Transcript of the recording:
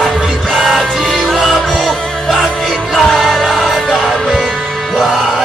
Bangkitlah jiwamu, bangkitlah ragamu.